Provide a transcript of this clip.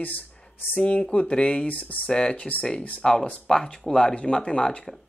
5376. Aulas particulares de matemática.